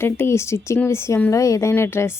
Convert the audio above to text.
అంటే ఈ స్టిచ్చింగ్ విషయంలో ఏదైనా డ్రెస్.